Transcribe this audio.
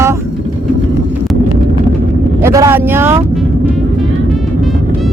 얘들아, 안녕.